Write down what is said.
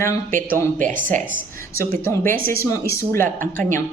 Ng 7 beses. So, 7 beses mong isulat ang kanyang